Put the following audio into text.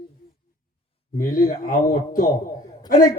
મેલીને આવો તો. અને.